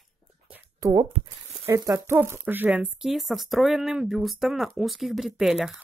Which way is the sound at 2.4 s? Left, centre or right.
Right.